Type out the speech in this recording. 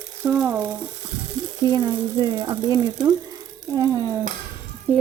So கீழே இது அப்படியே நிறுத்தும்.